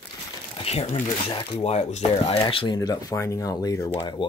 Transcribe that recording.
I can't remember exactly why it was there. I actually ended up finding out later why it was.